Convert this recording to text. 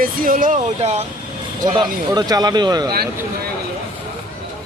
বেশি হলো ওইটা। ওটা চালানি হয়ে গেল। আচ্ছা।